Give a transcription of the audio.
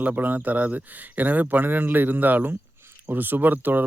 பலனை தராது. எனவே 12ல் இருந்தாலும் ஒரு சுபர் தொடர்பு.